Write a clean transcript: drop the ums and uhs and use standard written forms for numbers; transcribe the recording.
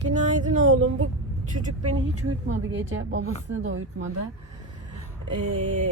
Günaydın oğlum. Bu çocuk beni hiç uyutmadı gece. Babasını da uyutmadı.